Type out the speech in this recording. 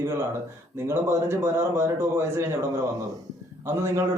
ജീവികളാണ്. നിങ്ങളും 15, 16, 18 ഒക്കെ വയസ്സ് കഴിഞ്ഞ് ഇവിടം വരെ വന്നത്. അന്ന് നിങ്ങളുടെ